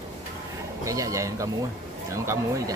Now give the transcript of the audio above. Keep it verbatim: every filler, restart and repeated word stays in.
Cái dạ dày nó có muối, nó không có muối.